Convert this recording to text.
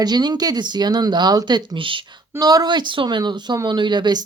Habercinin kedisi yanında halt etmiş. Norveç somonuyla.